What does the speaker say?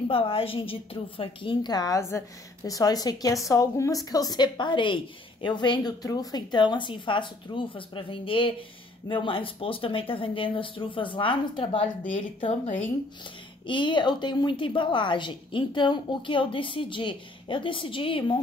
Embalagem de trufa aqui em casa. Pessoal, isso aqui é só algumas que eu separei. Eu vendo trufa, então, assim, faço trufas para vender. Meu esposo também tá vendendo as trufas lá no trabalho dele também. E eu tenho muita embalagem. Então, o que eu decidi? Eu decidi montar